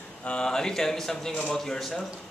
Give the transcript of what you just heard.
Ali, tell me something about yourself.